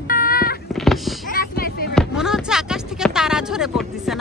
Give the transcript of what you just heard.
মনে হচ্ছে আকাশ থেকে তারা ঝরে পড়তেছে।